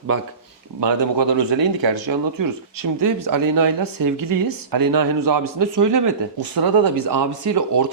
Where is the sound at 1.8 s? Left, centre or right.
Right.